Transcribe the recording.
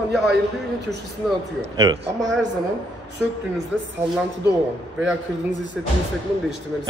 Ya ayrılıyor ya köşesinden atıyor. Evet. Ama her zaman söktüğünüzde sallantıda olan veya kırdığınızı hissettiğiniz sekmanı değiştirmelisiniz.